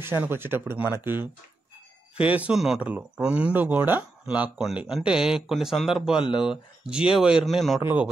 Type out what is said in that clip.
విషయానికి వచ్చేటప్పటికి మనకి ఫేసు న్యూట్రల్ రెండు కూడా లాక్కోండి. అంటే కొన్ని సందర్భాల్లో జియో వైర్ని న్యూట్రల్గా.